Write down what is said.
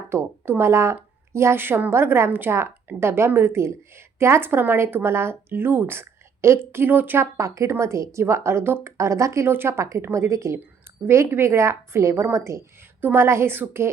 लागतो. तुम्हाला या 100 ग्रॅमच्या डब्या मिळतील. त्याचप्रमाणे तुम्हाला लूज 1 किलोच्या पाकीटमध्ये किंवा अर्धा किलोच्या पाकीटमध्ये देखील वेगवेगळ्या फ्लेवरमध्ये तुम्हाला हे सुके.